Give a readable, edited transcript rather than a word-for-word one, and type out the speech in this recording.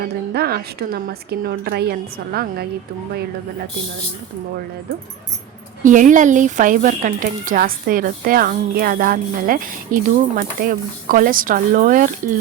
ತಿನ್ನೋದ್ರಿಂದ ಅಷ್ಟು ನಮ್ಮ ಸ್ಕಿನ್ನು ಡ್ರೈ ಅನಿಸೋಲ್ಲ. ಹಂಗಾಗಿ ತುಂಬ ಎಳ್ಳು ಬೆಲ್ಲ ತಿನ್ನೋದ್ರಿಂದ ತುಂಬ ಒಳ್ಳೆಯದು. ಎಳ್ಳಲ್ಲಿ ಫೈಬರ್ ಕಂಟೆಂಟ್ ಜಾಸ್ತಿ ಇರುತ್ತೆ. ಹಂಗೆ ಅದಾದಮೇಲೆ ಇದು ಮತ್ತು ಕೊಲೆಸ್ಟ್ರಾಲ್ ಲೋಯರ್.